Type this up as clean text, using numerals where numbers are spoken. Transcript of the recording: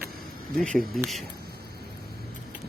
Більше і більше.